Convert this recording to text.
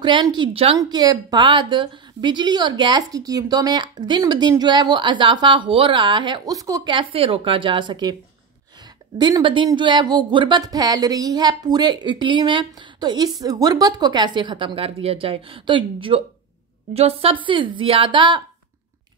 Ukraine की जंग के बाद बिजली और गैस की कीमतों में दिन ब दिन जो है वो इजाफा हो रहा है, उसको कैसे रोका जा सके। दिन ब दिन जो है वो गुर्बत फैल रही है पूरे इटली में, तो इस गुर्बत को कैसे ख़त्म कर दिया जाए। तो जो सबसे ज़्यादा।